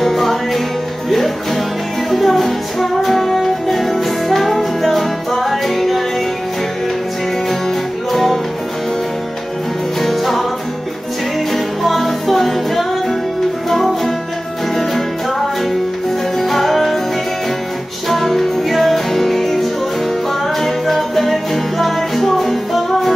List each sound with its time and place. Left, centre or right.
0.0 s music: centre
8.1 s music: centre
10.0 s music: centre
11.5 s music: centre
16.3 s music: centre
18.0 s music: centre